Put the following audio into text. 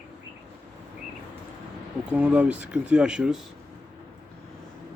O konuda bir sıkıntı yaşıyoruz.